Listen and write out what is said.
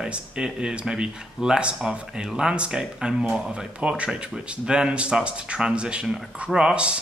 It is maybe less of a landscape and more of a portrait, which then starts to transition across.